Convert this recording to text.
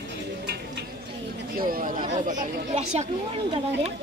Ya, siya keluar kalau dia.